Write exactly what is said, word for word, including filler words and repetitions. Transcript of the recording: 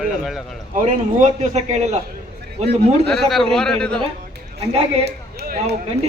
ಅವರೇನು ಮೂವತ್ತು ದಿವಸ ಕೇಳಿಲ್ಲ, ಒಂದು ಮೂರು ದಿವಸ ಕೊಡ್ರಿ ಅಂತ ಹೇಳಿದ್ದಾರೆ. ಹಂಗಾಗಿ ನಾವು ಖಂಡಿತ.